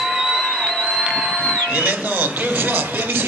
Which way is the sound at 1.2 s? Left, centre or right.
Centre.